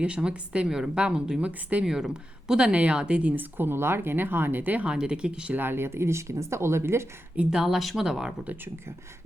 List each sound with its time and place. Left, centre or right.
0.0 s a woman's voice: right
1.8 s speech: centre
2.7 s a woman's voice: right
3.3 s speech: right
4.9 s a woman's voice: centre
5.5 s speech: right
7.5 s speech: centre